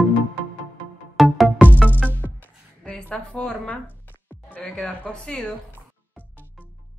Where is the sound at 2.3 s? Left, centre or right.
Left.